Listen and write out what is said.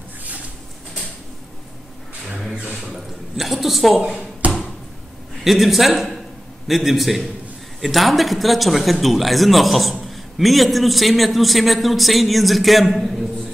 يعني إيه نصفر الأخير؟ نحط صفار. ندي مثال، ندي مثال. انت عندك الثلاث شبكات دول عايزين نلخصهم. 192 192 192 ينزل كام؟